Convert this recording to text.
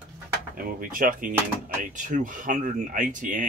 And we'll be chucking in a 280